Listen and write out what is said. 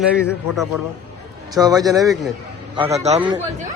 આવી છે ફોટા પડવા. 6 વાગ્યાને આવી કે નહીં આખા ગામને.